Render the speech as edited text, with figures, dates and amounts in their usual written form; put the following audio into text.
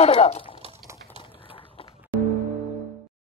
Karnataka.